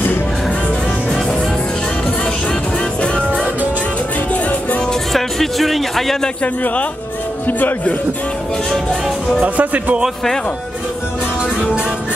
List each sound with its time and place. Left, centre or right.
4.3 s music: left
5.1 s speech: centre
6.4 s speech: left
9.4 s speech: right